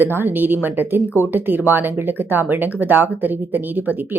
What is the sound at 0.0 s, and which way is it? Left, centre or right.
A woman's voice, right.